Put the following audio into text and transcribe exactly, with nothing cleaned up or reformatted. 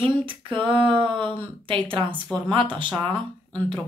Simt că te-ai transformat așa într-o